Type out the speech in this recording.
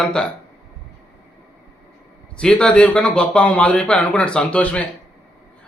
అంతా సీతాదేవి కన్నా గొప్ప ఆమె మాధురి అని అనుకున్నాడు, సంతోషమే.